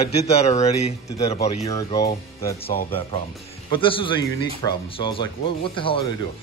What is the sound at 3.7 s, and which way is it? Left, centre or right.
Speech, centre.